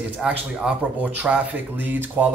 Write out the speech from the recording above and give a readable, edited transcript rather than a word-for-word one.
It's actually operable traffic, leads, qualified.